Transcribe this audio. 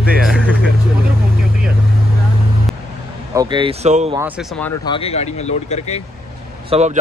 हैं। ओके, सो वहाँ से सामान उठा के गाड़ी में लोड करके सब अब।